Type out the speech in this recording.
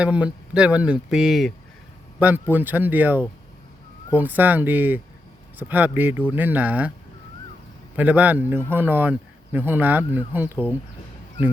ได้มา1 ปี บ้านปูนชั้นเดียว โครงสร้างดี สภาพดีดูแน่นหนา ภายในบ้านหนึ่งห้องนอนหนึ่งห้องน้ำหนึ่งห้องโถงหนึ่ง